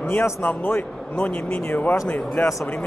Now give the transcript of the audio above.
Не основной, но не менее важный для современного.